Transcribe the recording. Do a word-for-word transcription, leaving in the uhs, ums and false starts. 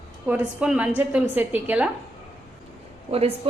ஒரு ஸ்பூன் மஞ்சத்தூள் சேர்த்திக்கலாம். ஒரு ஸ்பூன்.